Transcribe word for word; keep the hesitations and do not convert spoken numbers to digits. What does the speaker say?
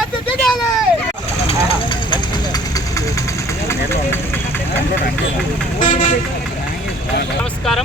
దిగాలి. నమస్కారం.